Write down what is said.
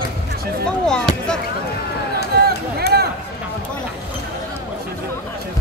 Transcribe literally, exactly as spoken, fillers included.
帮我。